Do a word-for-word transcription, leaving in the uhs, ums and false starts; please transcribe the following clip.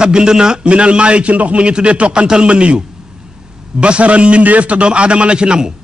Bind na minal maayi ci ndox mu ñu tuddee toqantal ma niyu basaran mbindéef te doomu aadama la ci namu.